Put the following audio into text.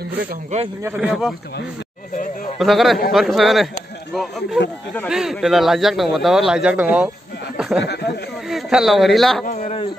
Pasang kare, bar pasang kare. Tela lajak tongo, tao lajak tongo. Tha long rila.